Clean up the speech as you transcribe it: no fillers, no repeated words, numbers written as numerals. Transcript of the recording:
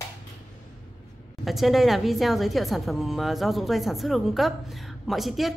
Ở trên đây là video giới thiệu sản phẩm do Dũng Doanh sản xuất và cung cấp. Mọi chi tiết.